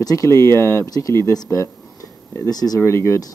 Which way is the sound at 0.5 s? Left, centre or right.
Left.